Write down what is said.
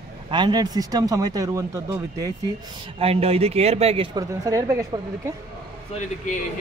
Android system ಸಮೇತ ಇರುವಂಥದ್ದು with AC. And ಇದಕ್ಕೆ ಏರ್ ಬ್ಯಾಗ್ ಎಷ್ಟು ಬರ್ತದೆ sir? Air bag ಎಷ್ಟು ಬರ್ತದೆ ಇದಕ್ಕೆ? ಸರ್, ಇದಕ್ಕೆ.